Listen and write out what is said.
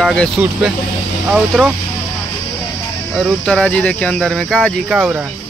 आ गए सूट पे, आओ उतरो। और रूपतारा जी देखिए अंदर में, का जी का हो रहा है?